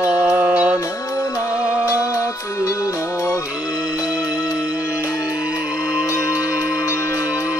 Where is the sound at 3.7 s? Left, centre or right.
Centre.